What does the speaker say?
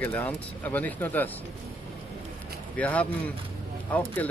Gelernt, aber nicht nur das. Wir haben auch gelernt,